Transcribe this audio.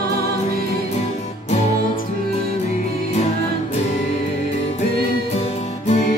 Coming home to me and living.